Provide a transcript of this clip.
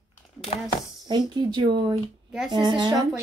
Yes. Thank you, Joy. Guys, this is shop.